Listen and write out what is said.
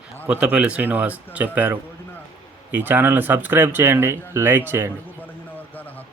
కొత్తపల్లి శ్రీనివాస్ చెప్పారు. ఈ ఛానల్ని సబ్స్క్రైబ్ చేయండి, లైక్ చేయండి.